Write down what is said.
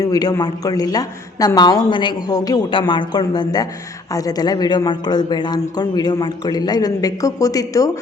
Video ಮಾಡ್ಕೊಳ್ಳಿಲ್ಲ. ನಮ್ಮ ಮಾವನ ಮನೆಗೆ ಹೋಗಿ ಊಟ ಮಾಡ್ಕೊಂಡು ಬಂದೆ. ಆದರೆ ಅದೆಲ್ಲ ವೀಡಿಯೋ ಮಾಡ್ಕೊಳ್ಳೋದು ಬೇಡ ಅಂದ್ಕೊಂಡು ವೀಡಿಯೋ ಮಾಡ್ಕೊಳ್ಳಿಲ್ಲ. ಇಲ್ಲೊಂದು ಬೆಕ್ಕು ಕೂತಿತ್ತು.